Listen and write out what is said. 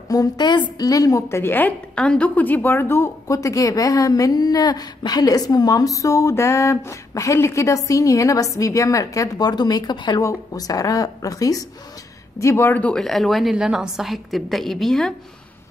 ممتاز للمبتدئات. عندكم دي برضو كنت جايباها من محل اسمه مامسو، ده محل كده صيني هنا بس بيبيع ماركات برضو ميك اب حلوة وسعرها رخيص. دي برضو الألوان اللي أنا أنصحك تبدأي بيها.